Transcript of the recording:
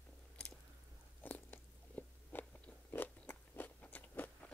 (no speech)